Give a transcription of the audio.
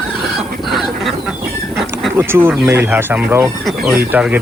প্রচুর মেল হাঁস, আমরাও ওই টার্গেট।